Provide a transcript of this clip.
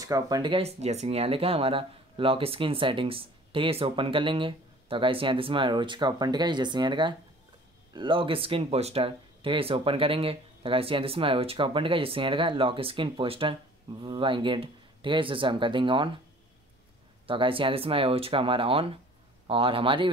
का ओपन, ठीक है। जैसे यहाँ लिखा है हमारा lock screen settings, ठीक है, इसे ओपन कर लेंगे। तो गाइस यहाँ इसमें रोज का ओपन, ठीक है, जैसे यहाँ लिखा है lock screen poster, ठीक है, इसे ओपन करेंगे। तो गाइस यहाँ इसमें रोज का ओपन, ठीक है, जैसे यहाँ लिखा है lock screen poster वाइगेट, ठीक है, इसे हम कर देंगे ऑन। तो गाइस यहाँ इसमें रोज का हमारा ऑन और हमारी।